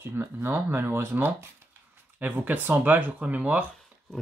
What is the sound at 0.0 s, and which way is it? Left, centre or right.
Speech, right.